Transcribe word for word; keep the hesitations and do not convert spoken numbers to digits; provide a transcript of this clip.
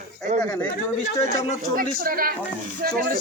এই দেখেন, এই জৈবিষটা হচ্ছে আপনার চল্লিশ চল্লিশ।